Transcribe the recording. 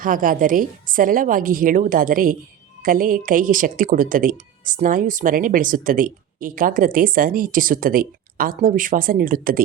ಹಾಗಾದರೆ ಸರಳವಾಗಿ ಹೇಳುವುದಾದರೆ, ಕಲೆ ಕೈಗೆ ಶಕ್ತಿ ಕೊಡುತ್ತದೆ, ಸ್ನಾಯು ಸ್ಮರಣೆ ಬೆಳೆಸುತ್ತದೆ, ಏಕಾಗ್ರತೆ, ಸಹನೆ ಹೆಚ್ಚಿಸುತ್ತದೆ, ಆತ್ಮವಿಶ್ವಾಸ ನೀಡುತ್ತದೆ.